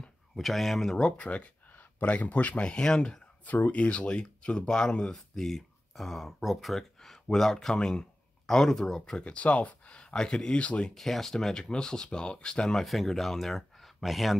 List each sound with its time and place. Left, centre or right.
0.4 s speech: centre
1.1 s speech: left
2.6 s speech: left
3.7 s speech: left; by 7.7 s centre
7.7 s speech: centre
9.2 s speech: left
11.0 s speech: centre
12.7 s speech: centre